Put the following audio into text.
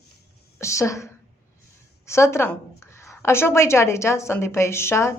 Satrang, Ashokbhai Jadeja, Sandeepbhai Shah.